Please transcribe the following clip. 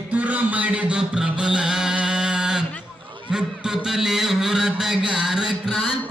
ತುರ ಮಾಡಿದ ಪ್ರಬಲ, ಹುಟ್ಟುತ್ತಲೇ ಹೋರಾಟಗಾರ ಕ್ರಾಂತಿ.